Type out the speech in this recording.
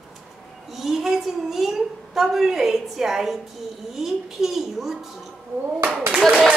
이혜진님 WHITEPUD. 오.